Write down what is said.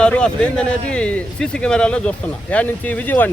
అసలు ఏందనేది సీసీ కెమెరాలో చూస్తున్నా. యాడ నుంచి విజయవాడ.